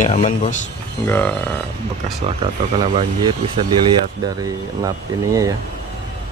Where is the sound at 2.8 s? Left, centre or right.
Centre.